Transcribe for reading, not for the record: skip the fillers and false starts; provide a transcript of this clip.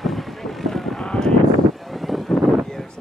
Nice.